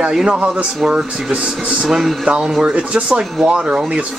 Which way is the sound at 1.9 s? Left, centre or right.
Centre.